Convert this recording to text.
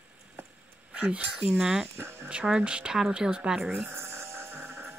If you've seen that. Charge Tattletail's battery.